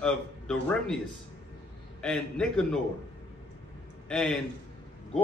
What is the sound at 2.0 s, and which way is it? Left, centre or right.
Speech, centre.